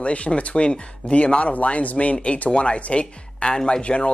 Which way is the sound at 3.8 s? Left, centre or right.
Left.